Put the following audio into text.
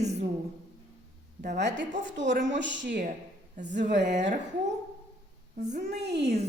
Давайте повторимо ще. Зверху, знизу.